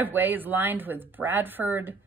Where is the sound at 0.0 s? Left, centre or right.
Centre.